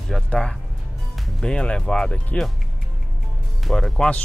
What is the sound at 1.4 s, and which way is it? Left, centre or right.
Speech, centre.